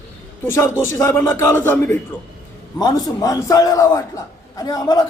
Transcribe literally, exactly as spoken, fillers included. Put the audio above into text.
तुषार दोशी साहेबांना कालच आम्ही भेटलो. माणूस माणसाळलेला वाटला आणि आम्हाला.